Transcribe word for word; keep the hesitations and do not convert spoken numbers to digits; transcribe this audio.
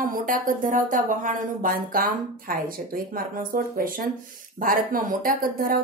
મોટા કદ ધરાવતા વહાણોનું બાંધકામ થાય છે. તો એક માર્કનો શોર્ટ ક્વેશ્ચન, ભારતમાં મોટા કદ ધરાવતા